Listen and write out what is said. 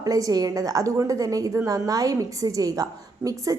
Apply ചെയ്യേണ്ടത്. അതുകൊണ്ട് തന്നെ ഇത് നന്നായി മിക്സ് ചെയ്യുക. മിക്സ്.